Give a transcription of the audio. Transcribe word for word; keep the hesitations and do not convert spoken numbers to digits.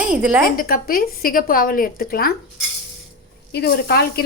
இதில் ரெண்டு கப்பு சிகப்பு அவல் எடுத்துக்கலாம். இது ஒரு கால் கிலோ.